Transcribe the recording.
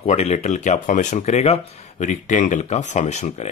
Quadrilateral क्या formation करेगा, rectangle का फॉर्मेशन करेगा।